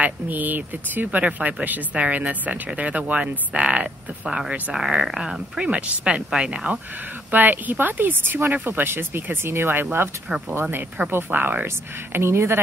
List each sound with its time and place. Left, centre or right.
0.0 s speech: right
7.2 s speech: right
11.6 s speech: right